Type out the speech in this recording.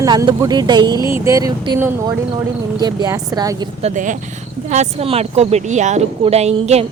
ನಂದು ಬುಡಿ ಡೈಲಿ ಇದೇ ರುಟೀನು ನೋಡಿ ನೋಡಿ ನಿಮಗೆ ಬೇಸರ ಆಗಿರ್ತದೆ. ಬೇಸರ ಮಾಡ್ಕೋಬೇಡಿ ಯಾರು ಕೂಡ ಹಿಂಗೆ.